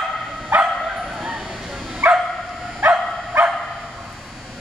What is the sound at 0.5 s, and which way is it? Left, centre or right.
Bow-wow, right.